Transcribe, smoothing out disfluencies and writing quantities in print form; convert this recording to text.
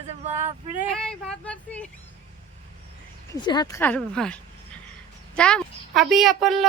বাপরে। ভাত বাড়ছি। কি জাত কারবার। जा, अभी अपन।